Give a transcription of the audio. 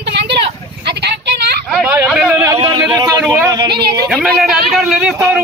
మందిలో అది కరెక్టేనా? ఎమ్మెల్యేని అధికారులు ఎదిరిస్తావు నువ్వు? ఎమ్మెల్యేని అధికారులు ఎదిరిస్తావు.